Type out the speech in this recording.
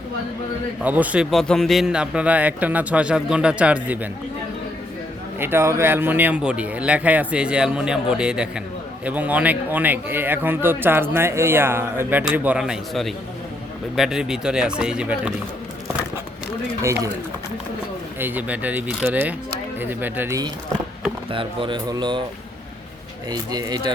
অবশ্যই প্রথম দিন আপনারা একটা না 6-7 ঘন্টা চার্জ দিবেন। এটা হবে অ্যালুমিনিয়াম বডি, লেখাই আছে এই যে অ্যালুমিনিয়াম বডি, এই দেখেন। এবং অনেক অনেক এখন তো চার্জ নাই, এই ব্যাটারি ভরা নাই, সরি, ব্যাটারি ভিতরে আছে, এই যে ব্যাটারি, এই যে ব্যাটারি ভিতরে, এই যে ব্যাটারি। তারপরে হলো এই যে এটা।